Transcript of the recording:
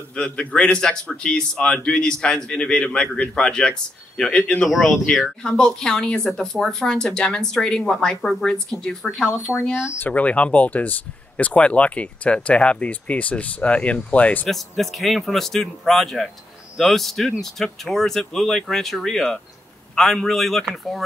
The greatest expertise on doing these kinds of innovative microgrid projects, in the world here. Humboldt County is at the forefront of demonstrating what microgrids can do for California. So really, Humboldt is quite lucky to have these pieces in place. This came from a student project. Those students took tours at Blue Lake Rancheria. I'm really looking forward.